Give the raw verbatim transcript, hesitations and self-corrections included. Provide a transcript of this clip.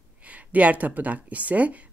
Diğer tapınak ise